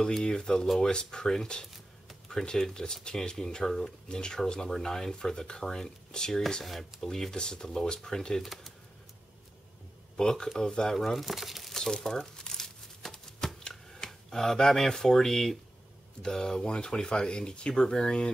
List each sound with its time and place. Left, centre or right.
0.0 s speech: centre
6.6 s speech: centre
8.4 s speech: centre
10.1 s speech: centre
11.7 s crumpling: centre
16.2 s speech: centre